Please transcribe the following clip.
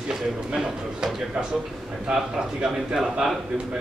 7 euros menos, pero en cualquier caso está prácticamente a la par de un